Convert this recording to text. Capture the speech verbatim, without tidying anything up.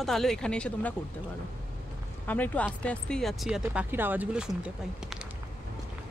তাহলে এখানে এসে তোমরা করতে পারো। আমরা একটু আস্তে আস্তেই যাচ্ছি যাতে পাখির আওয়াজগুলো শুনতে পাই।